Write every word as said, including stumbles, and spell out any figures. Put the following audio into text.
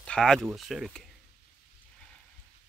다 죽었어요, 이렇게.